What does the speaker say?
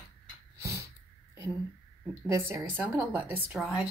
In this area. So I'm going to let this dry.